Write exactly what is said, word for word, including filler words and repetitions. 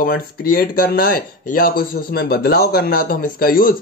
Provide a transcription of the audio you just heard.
Documents create करना है या कुछ उसमें बदलाव करना है तो हम इसका यूज।